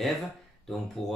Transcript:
Donc pour